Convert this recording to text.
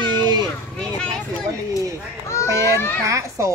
นี่พระสีวลีเป็นพระส